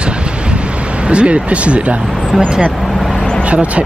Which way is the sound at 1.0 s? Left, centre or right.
Right.